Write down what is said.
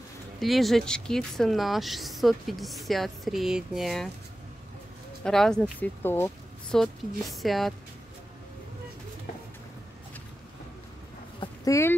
Лежачки, цена 650 средняя. Разных цветов 550. Отель.